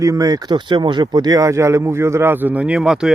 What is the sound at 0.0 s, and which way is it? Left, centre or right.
Speech, centre.